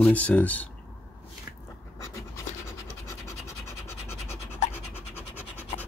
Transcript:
It says.